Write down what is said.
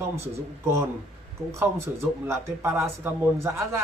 Không sử dụng cồn, cũng không sử dụng là cái paracetamol giã ra.